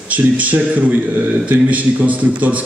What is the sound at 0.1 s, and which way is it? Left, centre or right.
A man's voice, right.